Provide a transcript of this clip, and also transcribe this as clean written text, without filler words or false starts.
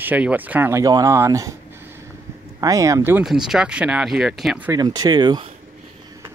Show you what's currently going on. I am doing construction out here at Camp Freedom 2.